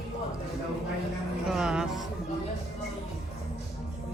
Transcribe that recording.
Клас.